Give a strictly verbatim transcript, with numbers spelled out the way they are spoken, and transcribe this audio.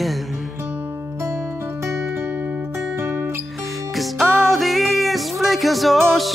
'Cause all these flickers all.